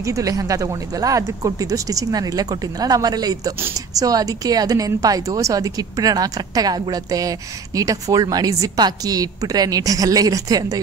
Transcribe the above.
ಇದು ಲೆಹಂಗಾ ತೊಗೊಂಡಿದ್ವಲ್ಲ, ಅದಕ್ಕೆ ಕೊಟ್ಟಿದ್ದು. ಸ್ಟಿಚಿಂಗ್ ನಾನು ಇಲ್ಲೇ ಕೊಟ್ಟಿದ್ನಲ್ಲ, ನಮ್ಮನೇಲೇ ಇತ್ತು. ಸೊ ಅದಕ್ಕೆ ಅದು ನೆನಪಾಯಿತು. ಸೊ ಅದಕ್ಕೆ ಇಟ್ಬಿಡೋಣ, ಕರೆಕ್ಟಾಗಿ ಆಗ್ಬಿಡತ್ತೆ, ನೀಟಾಗಿ ಫೋಲ್ಡ್ ಮಾಡಿ ಜಿಪ್ ಹಾಕಿ ಇಟ್ಬಿಟ್ರೆ ನೀಟಾಗಿ ಅಲ್ಲೇ ಇರುತ್ತೆ ಅಂತ.